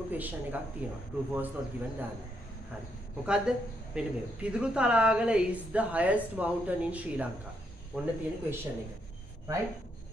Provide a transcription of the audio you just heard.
Question එකක් තියෙනවා. True, false, not given දාන්න. හරි. මොකද්ද? මෙන්න මේ. Piduruthalagala is the highest mountain in Sri Lanka. ඔන්න තියෙන question එක. Right?